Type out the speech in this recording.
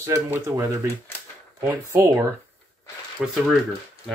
7 with the Weatherby, 0.4 with the Ruger.